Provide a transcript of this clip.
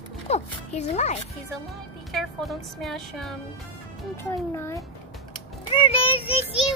Oh, he's alive. He's alive. Be careful. Don't smash him. I'm trying not. There it is. It's you.